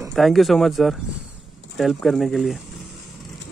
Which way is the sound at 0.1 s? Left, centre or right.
Centre.